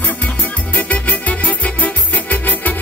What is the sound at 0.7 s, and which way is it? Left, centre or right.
Music, left.